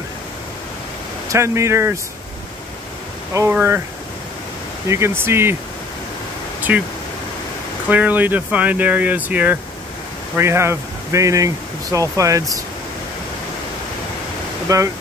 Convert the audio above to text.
10 meters over, you can see two clearly defined areas here where you have veining of sulfides. About